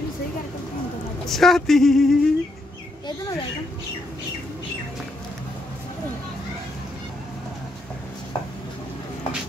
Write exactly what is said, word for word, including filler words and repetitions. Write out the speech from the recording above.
साथी। साथी।